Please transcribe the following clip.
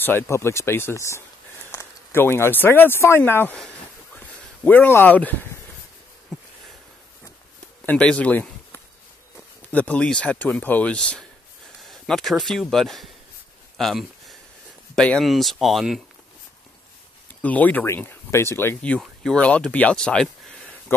Public spaces, going out. It's like, oh, it's fine now. We're allowed. And basically, the police had to impose, not curfew, but bans on loitering, basically. You were allowed to be outside, go.